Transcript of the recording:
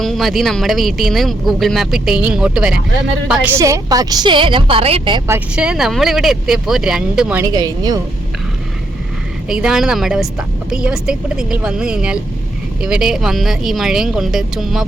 മതി നമ്മുടെ വീട്ടിൽ നിന്ന് ഗൂഗിൾ മാപ്പ് ഇട്ട് കഴിഞ്ഞ് ഇങ്ങോട്ട് വരാൻ. പക്ഷേ ഞാൻ പറയട്ടെ, പക്ഷേ നമ്മളിവിടെ എത്തിയപ്പോൾ 2 മണി കഴിഞ്ഞു. ഇതാണ് നമ്മുടെ അവസ്ഥ. അപ്പോൾ ഈ അവസ്ഥയിൽ കൂടെ നിങ്ങൾ വന്നു കഴിഞ്ഞാൽ ഇവിടെ വന്ന് ഈ മഴയും കൊണ്ട് ചുമ്മാ.